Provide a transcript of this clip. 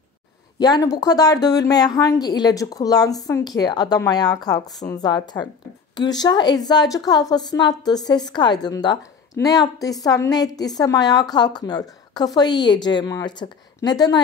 Yani bu kadar dövülmeye hangi ilacı kullansın ki adam ayağa kalksın zaten. Gülşah eczacı kalfasına attığı ses kaydında ne yaptıysam ne ettiysem ayağa kalkmıyor. Kafayı yiyeceğim artık. Neden